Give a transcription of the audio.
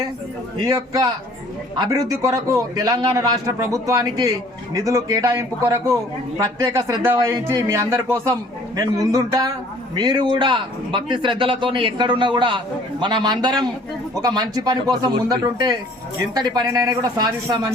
ఈ యొక్క అభివృద్ధి కొరకు తెలంగాణ రాష్ట్ర ప్రభుత్వానికి నిధులు కేటాయింపు కొరకు ప్రత్యేక శ్రద్ధ వహించి మీ అందరి కోసం నేను ముందుంటా. మీరు కూడా భక్తి శ్రద్ధలతోని ఎక్కడున్నా కూడా మనమందరం ఒక మంచి పని కోసం ముందటుంటే ఎంతటి పనినైనా కూడా సాధిస్తామని.